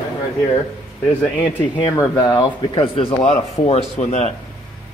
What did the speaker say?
Right here, there's an anti-hammer valve because there's a lot of force when that